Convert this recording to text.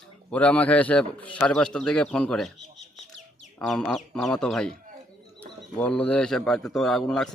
পরে আমাকে এসে 5:30টার দিকে ফোন করে আমার মামাতো ভাই, বললো যে এসে বাড়িতে তো আগুন লাগছে।